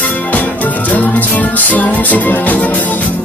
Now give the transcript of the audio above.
Diamonds on the souls of.